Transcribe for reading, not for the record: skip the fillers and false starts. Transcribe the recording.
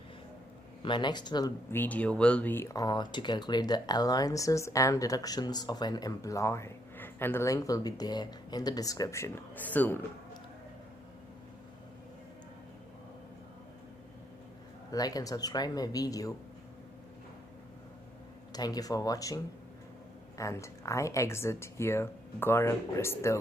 My next video will be to calculate the allowances and deductions of an employee, and the link will be there in the description soon. Like and subscribe my video. Thank you for watching, and I exit here, Gaurav Rastogi.